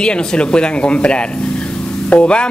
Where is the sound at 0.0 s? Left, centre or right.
Centre.